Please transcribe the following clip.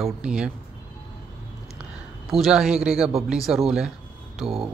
Doubt नहीं है। पूजा हेगड़े का बबली सा रोल है, तो।